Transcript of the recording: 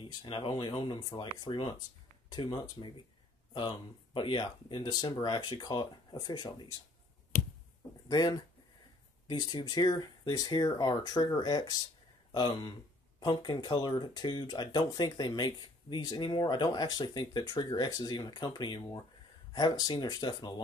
And I've only owned them for like 3 months, 2 months maybe. But yeah, in December I actually caught a fish on these. Then these tubes here, these here are TriggerX pumpkin colored tubes. I don't think they make these anymore. I don't actually think that TriggerX is even a company anymore. I haven't seen their stuff in a long